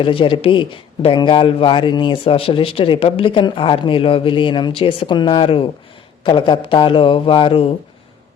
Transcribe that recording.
జరిపి బెంగాల్ వారిని socialist Republican ఆర్మీలో విలీనం చేసుకున్నారు. కలకత్తాలో వారు.